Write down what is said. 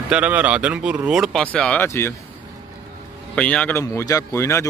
અત્યારે અમે રાધનપુર રોડ પાસે આવ્યા છીએ, પણ અહીંયા આગળ મોજા કોઈના.